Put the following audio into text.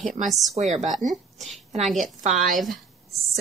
Hit my square button and I get 5